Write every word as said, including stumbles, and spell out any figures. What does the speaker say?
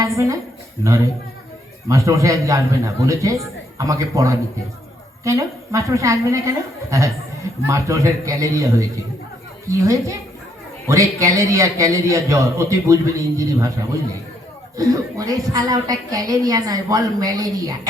আসবে না? না রে, মাস্টারমশাই আজকে আসবে না, বলেছে আমাকে পড়া নিতে। কেন মাস্টারমশাই আসবে না কেন? হ্যাঁ, মাস্টারমশাইয়ের ক্যালেরিয়া হয়েছে। কি হয়েছে? ওরে ক্যালেরিয়া, ক্যালেরিয়া জ্বর, অতি বুঝবি না ইঞ্জিনি ভাষা, বুঝলি? ওরে শালা, ওটা ক্যালেরিয়া নয়, বল ম্যালেরিয়া।